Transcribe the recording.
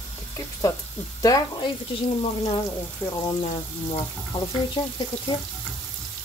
De kip staat daar al eventjes in de marinade, ongeveer al een half uurtje, drie kwartier.